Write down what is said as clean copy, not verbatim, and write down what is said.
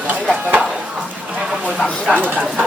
อยากจะเหลา ให้ขโมยตังค์ไม่ได้